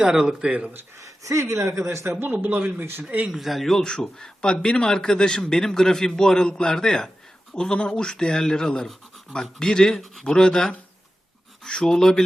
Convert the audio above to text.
Aralıkta yer alır? Sevgili arkadaşlar, bunu bulabilmek için en güzel yol şu. Bak benim arkadaşım, benim grafiğim bu aralıklarda ya. O zaman uç değerleri alırım. Bak biri burada şu olabilir.